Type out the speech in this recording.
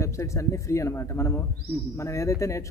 Websites అన్నీ free అనమాట. మనం ఏదైతే నేర్చుకుంటామో.